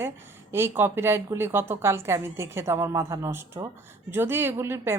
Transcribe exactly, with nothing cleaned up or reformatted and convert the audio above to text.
এই কপিরাইটগুলি গতকালকে আমি দেখে তো আমার মাথা নষ্ট। যদি এগুলির।